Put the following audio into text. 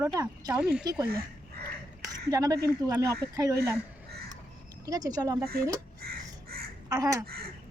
পরোটা, chowmein কী করলে জানাবে কিন্তু, আমি অপেক্ষায় রইলাম। ঠিক আছে, চলো আমরা খেয়ে নিই। আর হ্যাঁ।